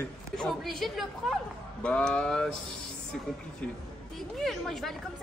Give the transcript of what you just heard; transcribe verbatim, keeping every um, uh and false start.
Je suis obligée de le prendre. Bah, c'est compliqué. T'es nul, moi je vais aller comme ça.